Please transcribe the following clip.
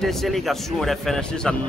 Tɛ seli ka sun yɛrɛ fɛnɛ sisan.